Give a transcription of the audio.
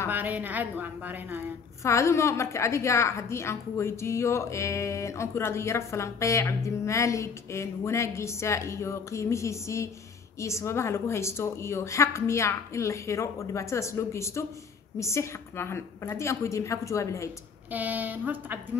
Cambaareyna, aadna u cambaareynayaan. Faadimo, marka adiga haddii aan ku weydiiyo oon ku irahdo yaro falanqee Cabdimaalik wanaagiisa iyo qiimihiisii iyo sababaha lagu haysto iyo xaq miya in la xiro oo dhibaatadaas loo geysto mise xaq maahan, bal haddii aan ku weydiiyo maxaa ku jawaabi lahayd? Horta Cabdi.